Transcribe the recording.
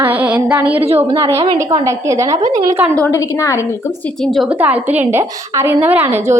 എന്താണ് ഈ ഒരു ജോബ് എന്ന് അറിയാൻ വേണ്ടി കോൺടാക്ട് ചെയ്തതാണ്. അപ്പോൾ നിങ്ങൾ കണ്ടുകൊണ്ടിരിക്കുന്ന ആരെങ്കിലും സ്റ്റിച്ചിങ് ജോബ് താല്പര്യമുണ്ട്, അറിയുന്നവരാണ്, ജോലി.